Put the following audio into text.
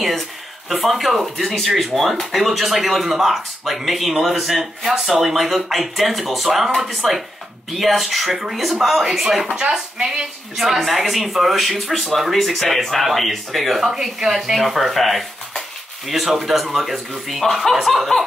Is the Funko Disney Series 1, they look just like they looked in the box. Like Mickey, Maleficent, Sully, Mike, they look identical. So I don't know what this like BS trickery is about. It's like maybe it's just like magazine photo shoots for celebrities, except hey, it's not Beast. Okay, good. Okay, good. Thank no, for a fact. We just hope it doesn't look as goofy as other.